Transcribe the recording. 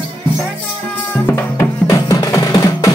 (no speech)